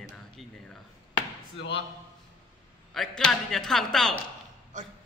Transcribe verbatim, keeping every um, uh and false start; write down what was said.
啦，紧的啦。四花。哎，干你娘烫到！哎。